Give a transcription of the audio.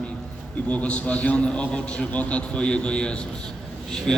I błogosławiony owoc żywota Twojego, Jezus.